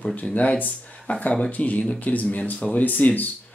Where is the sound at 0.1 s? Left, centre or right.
Left.